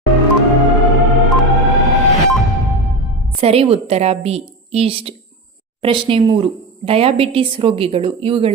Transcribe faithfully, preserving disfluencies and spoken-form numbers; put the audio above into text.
ಸರಿ ಉತ್ತರ B East. ಪ್ರಶ್ನೆ ಮೂರು, ಡಯಾಬಿಟಿಸ್ ರೋಗಿಗಳು ಇವುಗಳ.